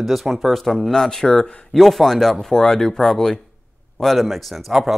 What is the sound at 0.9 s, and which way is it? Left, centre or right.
Speech, centre.